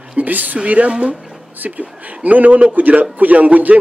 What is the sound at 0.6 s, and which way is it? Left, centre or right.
A man's voice, right.